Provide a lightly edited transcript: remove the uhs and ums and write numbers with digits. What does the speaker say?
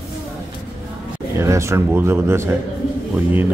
ये रेस्टोरेंट बहुत ज़बरदस्त है और ये।